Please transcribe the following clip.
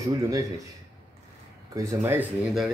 Júlio, né, gente? Coisa mais linda,